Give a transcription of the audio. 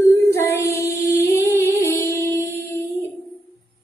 Rey.